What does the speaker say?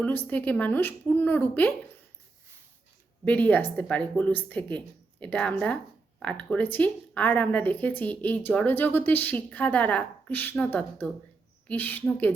কলুষ থেকে মানুষ পূর্ণরূপে বেরিয়ে আসতে পারে কলুষ থেকে। এটা আমরা পাঠ করেছি। আর আমরা দেখেছি এই জড়জগতের শিক্ষা দ্বারা কৃষ্ণতত্ত্ব, কৃষ্ণকে।